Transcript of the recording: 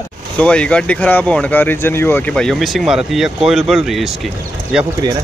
तो भाई गाड़ी खराब होने का रीजन यो है कि भाई यो मिसिंग मारा थी, ये कोयल बल रही है इसकी, या फुक रही है ना।